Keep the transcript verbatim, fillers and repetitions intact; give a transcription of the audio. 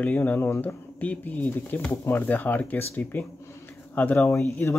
ನಾನು ಒಂದು T P ಇದಕ್ಕೆ ಬುಕ್ ಮಾಡಿದೆ, hard case T P. ಅದರ ಇದು.